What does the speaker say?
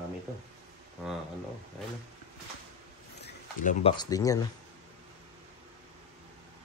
Ito. Ano, ayun. Ilang box din yan, no?